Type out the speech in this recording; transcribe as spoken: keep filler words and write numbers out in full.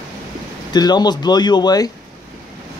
Did it almost blow you away?